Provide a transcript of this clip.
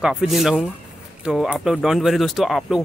काफ़ी दिन रहूँगा। तो आप लोग don't worry दोस्तों, आप लोग।